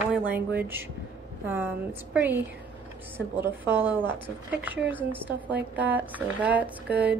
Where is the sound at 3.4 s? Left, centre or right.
Centre.